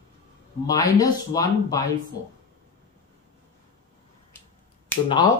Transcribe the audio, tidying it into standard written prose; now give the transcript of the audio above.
minus 1 by 4. So now